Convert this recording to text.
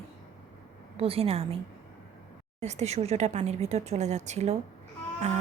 বুঝি না আমি। আস্তে আস্তে সূর্যটা পানির ভিতর চলে যাচ্ছিল।